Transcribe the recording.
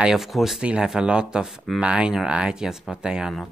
I of course still have a lot of minor ideas, but they are not